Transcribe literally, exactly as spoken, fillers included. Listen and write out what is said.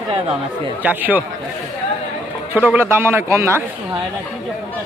চারশো। ছোটোগুলোর দাম মনে হয় কম না?